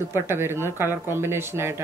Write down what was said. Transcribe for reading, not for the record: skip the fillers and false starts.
ദുപ്പട്ട വരുന്നത്. കളർ കോമ്പിനേഷനായിട്ട്.